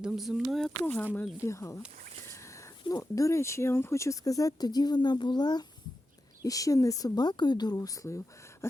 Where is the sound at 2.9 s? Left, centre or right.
Left.